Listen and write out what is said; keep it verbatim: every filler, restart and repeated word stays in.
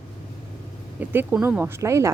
এতে কোনো মশলাই লাগে।